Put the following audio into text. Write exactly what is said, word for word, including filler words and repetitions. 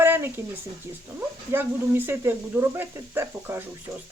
Вареники місим тісто. Ну, як буду місити, як буду робити, те покажу все.